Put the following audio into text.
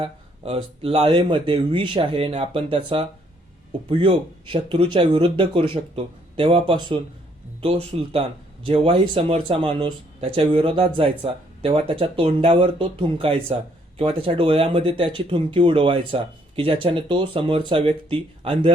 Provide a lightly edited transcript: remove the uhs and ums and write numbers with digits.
लाळेमध्ये विष आहे आणि आपण त्याचा उपयोग शत्रूच्या विरुद्ध करू शकतो. तेव्हापासून तो सुलतान जेव्हाही समोरचा माणूस त्याच्या विरोधात जायचा, तेव्हा त्याच्या तोंडावर तो थुंकायचा किंवा त्याच्या डोळ्यामध्ये त्याची थुंकी उडवायचा, की ज्याच्याने तो समोरचा व्यक्ती आंधळा.